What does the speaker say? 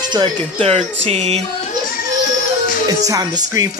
Striking 13. It's time to scream.